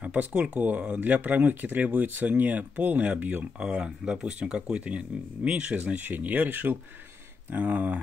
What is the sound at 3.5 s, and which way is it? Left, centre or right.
Speech, centre.